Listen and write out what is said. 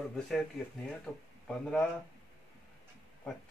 और विषय कितने हैं, तो 15, 25।